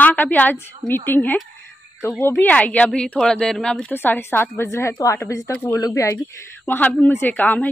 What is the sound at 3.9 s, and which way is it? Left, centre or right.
A woman's voice, left.